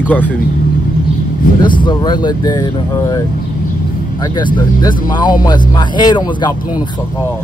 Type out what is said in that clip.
You got for me? So this is a regular day in the hood. I guess this is my head almost got blown the fuck off.